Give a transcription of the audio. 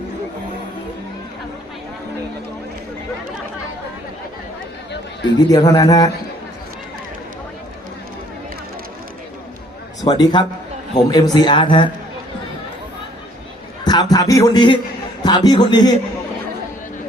อีกนิดเดียวเท่านั้นฮะ สวัสดีครับ ผม MC Art ฮะ ถามพี่คนนี้ ถามพี่คนนี้